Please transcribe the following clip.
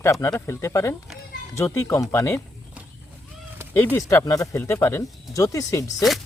আপনারা ফেলতে পারেন জ্যোতি কোম্পানির। এই বীজটা আপনারা ফেলতে পারেন জ্যোতি সিডসের।